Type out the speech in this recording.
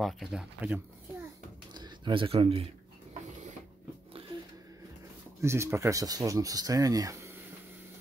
Да, пойдем. Давай закроем дверь. Здесь пока все в сложном состоянии.